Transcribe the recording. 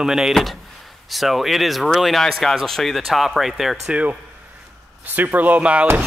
Illuminated. So it is really nice, guys. I'll show you the top right there too. Super low mileage.